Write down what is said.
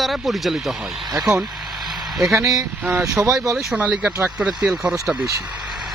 দ্বারা পরিচালিত হয়। এখন এখানে সবাই বলে সোনালিকা ট্রাক্টরের তেল খরচটা বেশি।